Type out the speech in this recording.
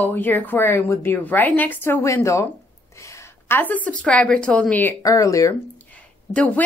Your aquarium would be right next to a window. As a subscriber told me earlier, the